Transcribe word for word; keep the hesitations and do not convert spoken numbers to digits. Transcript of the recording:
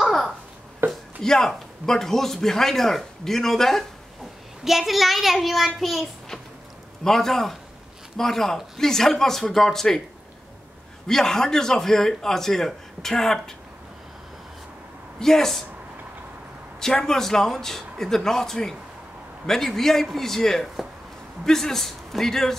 Her. Yeah, but who's behind her? Do you know that? Get in line, everyone, please. Marta, Marta, please help us for God's sake. We are hundreds of here, us here, trapped. Yes, Chambers Lounge in the North Wing. Many V I Ps here, business leaders.